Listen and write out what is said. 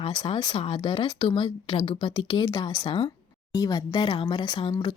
ఆసా సాదర తుమ రఘుపతికే దాస. నీ వద్ద రామరసామృత.